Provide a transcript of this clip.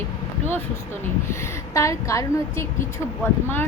একটুও সুস্থ নেই। তার কারণ হচ্ছে কিছু বদমাশ।